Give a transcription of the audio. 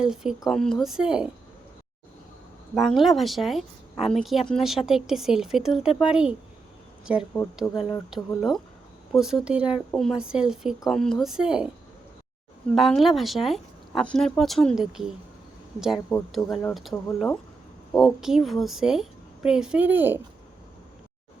Selfie com você? Bangla ভাষায় আমি কি আপনার সাথে একটি সেলফি তুলতে পারি? যার পর্তুগাল অর্থ হলো Posso tirar uma selfie com você? Bangla ভাষায় আপনার পছন্দ কি? যার পর্তুগাল অর্থ হলো O que você prefere?